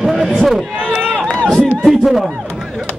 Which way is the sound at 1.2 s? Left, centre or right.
Centre.